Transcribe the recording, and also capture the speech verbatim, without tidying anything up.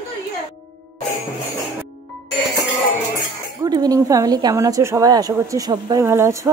Good evening family, কেমন আছো সবাই? আশা করছি সবাই ভালো আছো।